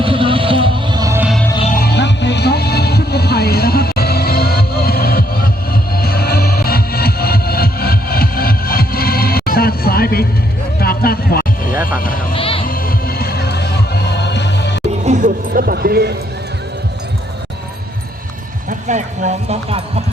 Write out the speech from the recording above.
สนามของ นักเตะน้องขึ้นมาไผ่นะครับ ด้านซ้ายไป กราบด้านขวา เดี๋ยวย้ายฝั่งกันนะครับ ที่สุดและบัดนี้ นัดแรกของน้องกาบคำ